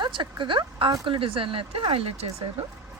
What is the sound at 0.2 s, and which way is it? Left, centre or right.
Speech, right.